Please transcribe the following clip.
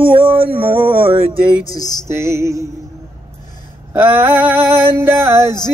One more day to stay. And as